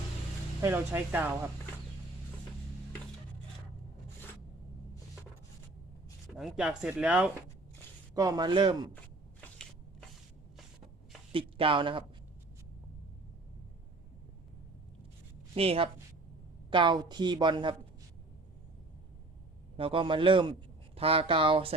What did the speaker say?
ให้เราใช้กาวครับ หลังจากเสร็จแล้ว ก็มาเริ่ม ติดกาวนะครับ นี่ครับ กาวทีบอลครับ แล้วก็มาเริ่มทากาวใส่